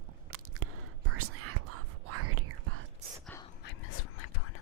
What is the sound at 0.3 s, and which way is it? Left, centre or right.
Biting, right.